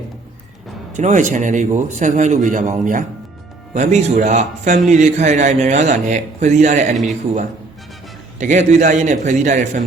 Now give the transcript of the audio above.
ကျွန်တော်ရဲ့ channel လေးကို subscribe လုပ်ပေးကြပါဦးဗျာ။ One Piece ဆိုတာ family တွေ character တွေများများစွာနဲ့ဖွဲ့စည်းထားတဲ့ anime တစ်ခုပါ။တကယ်သွေးသားရင်းနဲ့ဖွဲ့စည်းထားတဲ့ family။